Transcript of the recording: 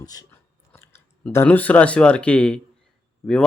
ధనుసు రాశి వారికి.